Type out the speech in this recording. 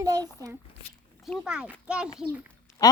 ทิ้งไป แกล้งทิ้ง